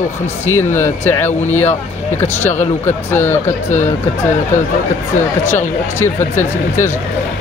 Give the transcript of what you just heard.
50 تعاونية اللي كتشتغل كتشتغل كثير في سلسلة الإنتاج.